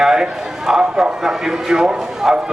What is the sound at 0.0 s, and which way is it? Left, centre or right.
A man's voice, centre.